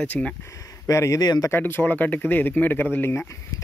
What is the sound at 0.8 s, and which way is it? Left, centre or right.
Speech, left.